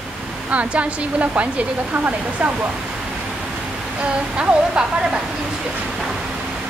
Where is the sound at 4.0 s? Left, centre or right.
Centre.